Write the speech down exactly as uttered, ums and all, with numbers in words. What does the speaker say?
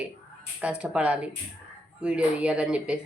కష్టపడాలి, వీడియో తీయాలని చెప్పేసి.